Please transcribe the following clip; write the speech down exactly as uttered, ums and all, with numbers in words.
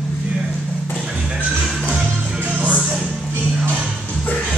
Yeah. I mean, that's just, you know, your guards get now.